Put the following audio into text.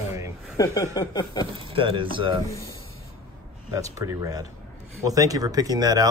I mean, that's pretty rad. Well, thank you for picking that out.